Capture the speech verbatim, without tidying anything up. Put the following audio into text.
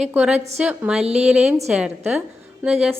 ഇനി കുറച്ച് മല്ലിയിലയും ചേർത്ത് ഒന്ന് ജസ്റ്റ്.